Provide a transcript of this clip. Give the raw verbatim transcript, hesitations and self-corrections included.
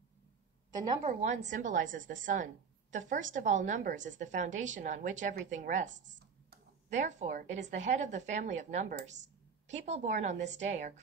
The number one symbolizes the sun. The first of all numbers is the foundation on which everything rests. Therefore, it is the head of the family of numbers. People born on this day are